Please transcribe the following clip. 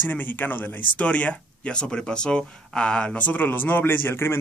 Cine mexicano de la historia. Ya sobrepasó a Nosotros los Nobles y al Crimen.